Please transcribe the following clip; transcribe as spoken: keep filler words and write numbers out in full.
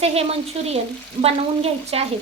हे मंचुरियन बनवून घ्यायचे आहेत.